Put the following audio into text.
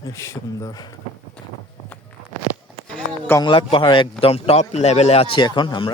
সুন্দর কংলাক পাহাড় একদম টপ লেভেলে আছি এখন আমরা।